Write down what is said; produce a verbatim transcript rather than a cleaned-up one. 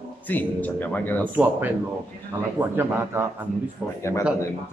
Sì, abbiamo anche al tuo appello, alla tua chiamata hanno risposto. La chiamata del